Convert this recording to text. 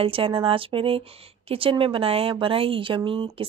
Channel. आज मैंने kitchen में बनाया है बड़ा ही यमी।